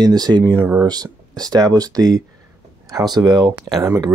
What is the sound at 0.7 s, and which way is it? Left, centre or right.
Speech, right.